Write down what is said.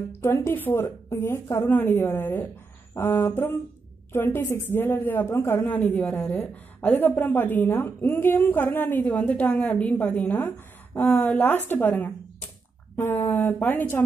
24 okay Karunanidhi வராரு. அப்புறம் 26 ஜெயலலிதா அப்புறம் கருணாநிதி வராரு. அதுக்கப்புறம் பார்த்தீங்கன்னா இங்கேயும் கருணாநிதி வந்துட்டாங்க அப்படின்னு பார்த்தீங்கன்னா லாஸ்ட்டு பாருங்கள், பழனிசாமி.